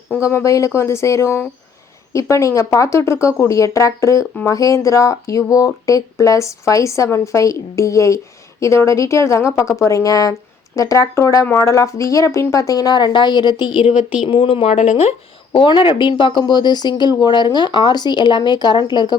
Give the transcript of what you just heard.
உங்கள் மொபைலுக்கு வந்து சேரும். இப்போ நீங்கள் பார்த்துட்ருக்கக்கூடிய tractor Mahindra Yuvo tech plus 575 DI. இதோட டீட்டெயில் தாங்க பார்க்க போகிறீங்க. இந்த டிராக்டரோட model of the year அப்படின்னு பார்த்தீங்கன்னா 2023 மாடலுங்க. ஓனர் அப்படின்னு பார்க்கும்போது சிங்கிள் ஓனருங்க. ஆர்சி எல்லாமே கரண்ட்டில் இருக்க.